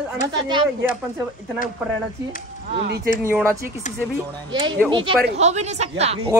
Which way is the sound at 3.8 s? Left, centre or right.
Left.